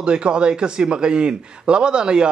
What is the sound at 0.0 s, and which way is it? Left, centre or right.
A man's voice, right.